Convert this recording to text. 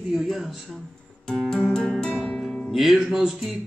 Vidio ja sam nježnosti.